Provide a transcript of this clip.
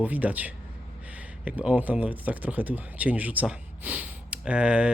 Widać. Jakby on tam nawet tak trochę tu cień rzuca.